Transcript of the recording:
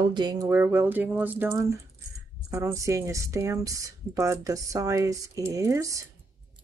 Welding, where welding was done. I don't see any stamps, but the size is